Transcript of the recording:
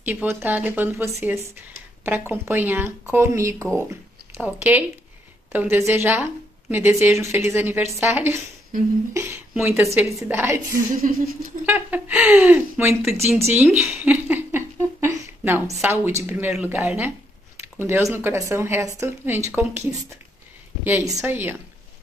E vou estar levando vocês para acompanhar comigo, tá ok? Então, me desejo um feliz aniversário, muitas felicidades, muito din-din. Não, saúde em primeiro lugar, né? Com Deus no coração, o resto a gente conquista. E é isso aí, ó.